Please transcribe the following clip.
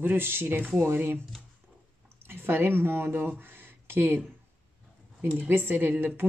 Pure uscire fuori e fare in modo che, quindi questo era il punto.